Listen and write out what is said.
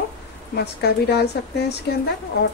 मस्का भी डाल सकते हैं इसके अंदर और।